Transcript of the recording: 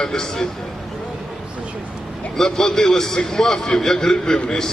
Наплодилось цих мафів, як гриби в лісі.